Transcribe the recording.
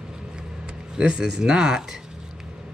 This is not